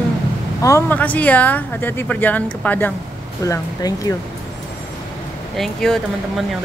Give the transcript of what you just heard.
Om, makasih ya. Hati-hati perjalanan ke Padang. Pulang. Thank you. Thank you teman-teman yang